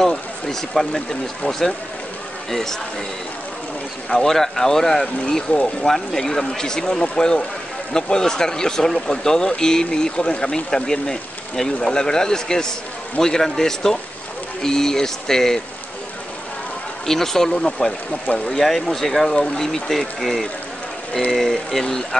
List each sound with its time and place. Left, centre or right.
0.0 s speech: centre
4.1 s speech: centre
5.5 s speech: left
5.9 s speech: centre
17.0 s speech: centre
18.3 s speech: left
18.6 s speech: centre